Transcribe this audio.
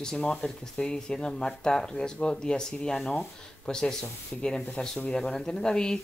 El que estoy diciendo Marta Riesco, día sí, día no, pues eso, que quiere empezar su vida con Antonio David.